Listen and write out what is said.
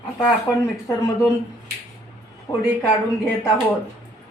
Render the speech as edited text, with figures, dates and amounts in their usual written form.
आता आपण मिक्सरमधून फोडी काढून घेत आहोत.